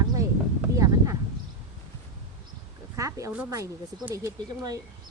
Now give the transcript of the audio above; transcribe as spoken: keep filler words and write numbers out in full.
ไว้เบี้ยมันน่ะ ค้าไปเอาหน่อไม้นี่ก็สิบ่ได้เฮ็ดไปจังหน่อย